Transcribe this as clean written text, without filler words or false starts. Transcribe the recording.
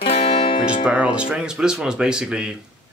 We just bar all the strings, but this one is basically